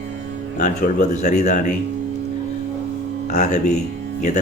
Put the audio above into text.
நான் சொல்வது சரிதானே? ஆகவே.